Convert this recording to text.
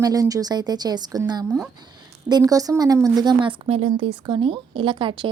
Melon juice అయితే చేసుకుందాము. దీనికోసం మనం ముందుగా మస్క్ మెలూన్ తీసుకొని ఇలా కట్.